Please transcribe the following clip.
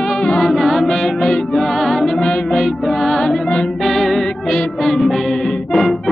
आना मेरी जान, मेरी जान, संडे के संडे।